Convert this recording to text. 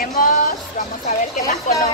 Vamos a ver qué más.